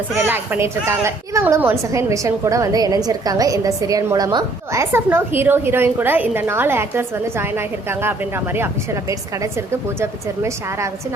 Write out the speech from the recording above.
சீரியல்ல ஆக்ட் பண்ணிட்டு இருக்காங்க. இவங்களும் once again vision கூட வந்து இணைஞ்சிருக்காங்க இந்த சீரியல் மூலமா. As of now hero heroine கூட இந்த நாலு ஆக்டர்ஸ் வந்து ஜாயின் ஆகியிருக்காங்க அப்படின்ற மாதிரி அபிஷியல் அப்டேட்ஸ் கிடைச்சிருக்கு. பூஜா பிக்சருமே ஷேர் ஆகுச்சு.